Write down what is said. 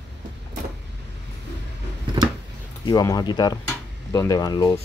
Y vamos a quitar donde van los